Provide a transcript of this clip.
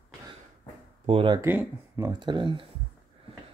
Por aquí, no, este era el...